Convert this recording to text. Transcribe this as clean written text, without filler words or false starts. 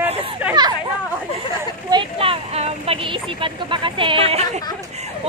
Describe kayo. Wait lang, pag-iisipan ko ba kasi.